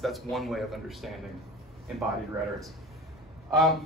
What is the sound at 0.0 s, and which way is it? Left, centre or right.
A man's voice, centre.